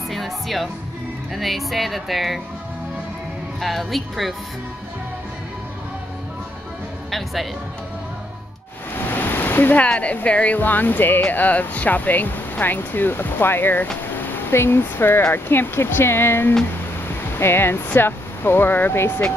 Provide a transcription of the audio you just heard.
Stainless steel, and they say that they're leak-proof. I'm excited. We've had a very long day of shopping, trying to acquire things for our camp kitchen and stuff for basic